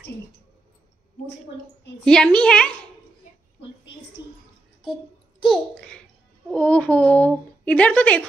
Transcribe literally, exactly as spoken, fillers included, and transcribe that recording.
Yummy है। ओहो, इधर तो देखो।